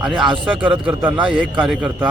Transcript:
आणि असं करत करताना एक कार्यकर्ता.